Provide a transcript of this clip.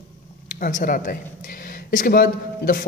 Answer आता है। इसके बाद द